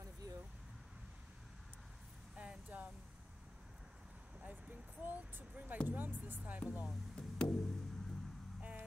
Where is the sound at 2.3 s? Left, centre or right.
Centre.